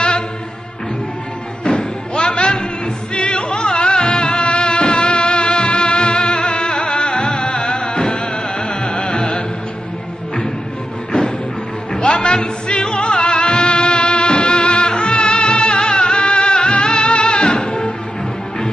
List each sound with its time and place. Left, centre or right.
1.6 s music: left
11.1 s music: left